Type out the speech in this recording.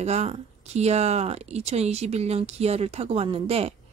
제가 기아 2021년 기아를 타고 왔는데.